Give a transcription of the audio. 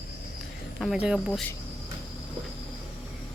আমি এই জায়গায় বসি।